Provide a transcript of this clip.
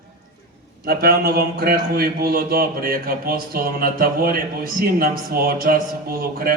Напевно, вам в Крехові було добре, як апостолам на Таворі, бо всім нам свого часу було в Крехові.